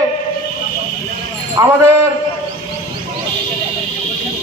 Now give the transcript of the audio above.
আমাদের।